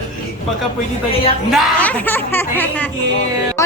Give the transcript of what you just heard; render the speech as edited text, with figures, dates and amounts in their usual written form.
Baka pwede tayo. Na! Thank you!